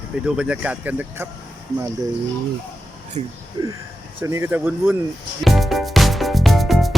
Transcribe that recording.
ไปดูบรรยากาศกันนะครับ มาเลย ช่วงนี้ก็จะวุ่นๆ